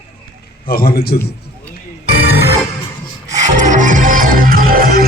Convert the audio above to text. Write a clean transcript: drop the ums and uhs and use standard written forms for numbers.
ఆహ్వానించదు.